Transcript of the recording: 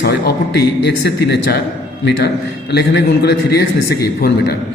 হয়, অপরটি এক্সের 3-4 মিটার। তাহলে এখানে গুণ করে 3x, নিচে কি 4 মিটার।